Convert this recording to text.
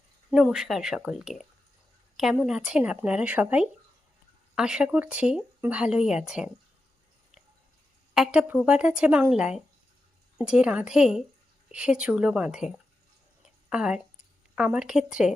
নমস্কার সকলকে। কেমন আছেন আপনারা সবাই? আশা করছি ভালোই আছেন। একটা প্রবাদ আছে বাংলায়, যে রাঁধে সে চুলো বাঁধে। আর আমার ক্ষেত্রে।